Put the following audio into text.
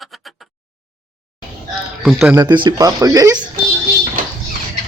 Punta natin si Papa, guys.